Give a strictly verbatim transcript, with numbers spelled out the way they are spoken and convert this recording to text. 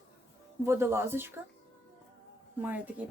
Водолазочка. Має такий